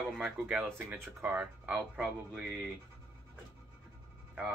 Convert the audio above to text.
A Michael Gallo signature card, I'll probably.